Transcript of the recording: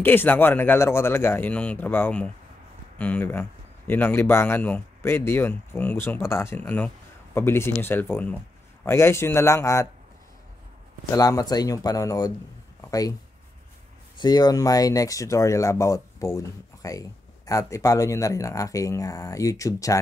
In case lang, kunwari, naglalaro ka talaga, yun ang trabaho mo. Di ba? Yun ang libangan mo. Pwede yun. Kung gusto mong pataasin, ano, pabilisin yung cellphone mo. Okay guys, yun na lang at salamat sa inyong panonood. Okay? See you on my next tutorial about phone. Okay? At i-follow nyo na rin ang aking YouTube channel.